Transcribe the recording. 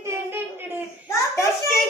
Doctor.